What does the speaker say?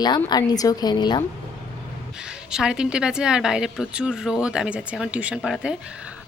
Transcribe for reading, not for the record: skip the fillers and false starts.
আর নিচেও খেয়ে নিলাম। 3:30 বাজে আর বাইরে প্রচুর রোদ। আমি যাচ্ছি এখন টিউশন পড়াতে।